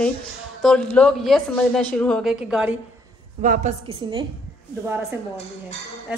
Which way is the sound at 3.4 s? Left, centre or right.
Right.